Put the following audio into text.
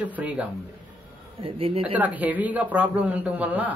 ఫ్రీగా ఉంది. అయితే నాకు హెవీగా ప్రాబ్లం ఉండటం వల్ల.